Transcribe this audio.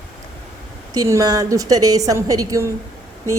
തിന്മ ദുഷ്ടരെ സംഹരിക്കും.